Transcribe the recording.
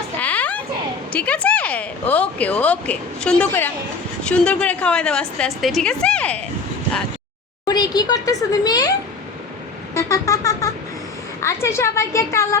হ্যাঁ, ঠিক আছে, ওকে ওকে, সুন্দর করে সুন্দর করে খাওয়াই দাও আস্তে আস্তে, ঠিক আছে? আচ্ছা। কি করতেছো তুমি? আচ্ছা, সবাইকে একটা আল্লাহ।